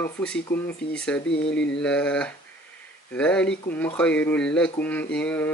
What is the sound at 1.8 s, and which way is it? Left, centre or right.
Speech, centre.